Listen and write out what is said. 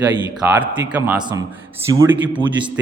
ఈ కార్తీక మాసం శివుడికి పూజిస్తే.